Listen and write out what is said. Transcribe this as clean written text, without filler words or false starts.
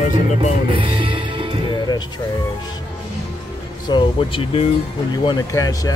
In the bonus. Yeah, that's trash. So what you do when you want to cash out.